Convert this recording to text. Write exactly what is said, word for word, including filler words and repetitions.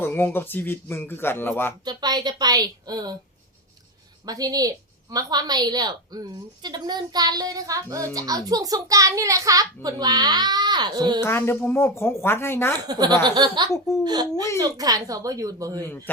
ก็งงกับชีวิตมึงคือกันละวะ จะไปจะไป เออ มาที่นี่มาความใหม่อีกแล้ว อืม จะดำเนินการเลยนะครับ เออ จะเอาช่วงสงกรานต์นี่แหละครับเพิ่นว่าเออ สงกรานต์เดี๋ยวผมมอบของขวัญให้นะเพิ่นว่าโอ้โห สงกรานต์เขาบ่หยุดบ่เฮ้ย อืม